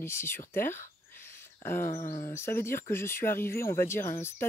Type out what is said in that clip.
Ici sur Terre. Ça veut dire que je suis arrivée, on va dire, à un stade.